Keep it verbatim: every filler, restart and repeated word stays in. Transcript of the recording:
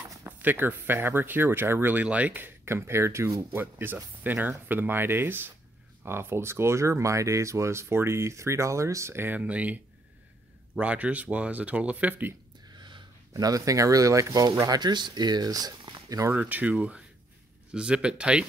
Thicker fabric here, which I really like compared to what is a thinner for the MyDays. Uh, full disclosure, MyDays was forty-three dollars and the Rogers was a total of fifty dollars. Another thing I really like about Rogers is in order to zip it tight,